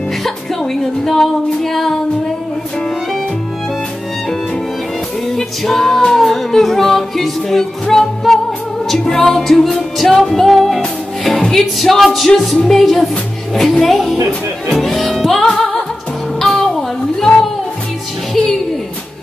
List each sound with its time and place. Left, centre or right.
1.0 s music: centre
5.3 s music: centre
18.3 s music: centre